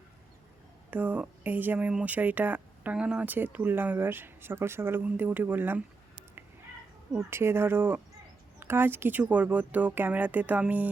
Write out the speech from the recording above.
তো এই যে আমি মশারিটা টাঙানো আছে, তুললাম। এবার সকাল সকাল ঘুম থেকে উঠে পড়লাম। উঠে ধরো কাজ কিছু করব, তো ক্যামেরাতে তো আমি।